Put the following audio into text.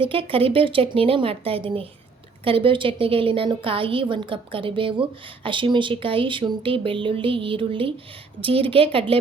ಅದಕ್ಕೆ ಕರಿಬೇವು ಚಟ್ನಿನೇ ಮಾಡ್ತಾಯಿದ್ದೀನಿ. ಕರಿಬೇವು ಚಟ್ನಿಗೆ ಇಲ್ಲಿ ನಾನು ಕಾಯಿ, 1 ಕಪ್ ಕರಿಬೇವು, ಹಸಿಮೆಣ್ಸಿಕಾಯಿ, ಶುಂಠಿ, ಬೆಳ್ಳುಳ್ಳಿ, ಈರುಳ್ಳಿ, ಜೀರಿಗೆ, ಕಡಲೆ.